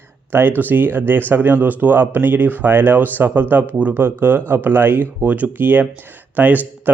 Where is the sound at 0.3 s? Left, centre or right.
Right.